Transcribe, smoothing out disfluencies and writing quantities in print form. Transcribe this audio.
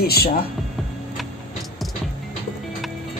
Siya.